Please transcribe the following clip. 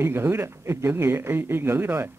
Y ngữ đó, chữ nghĩa y ngữ thôi.